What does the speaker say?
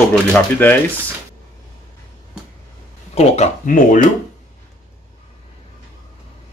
Sobrou de rapidez. Colocar molho.